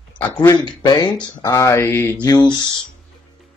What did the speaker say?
Acrylic paint. I use